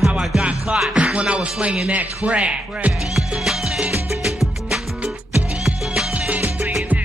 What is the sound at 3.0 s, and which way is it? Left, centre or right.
Music, centre.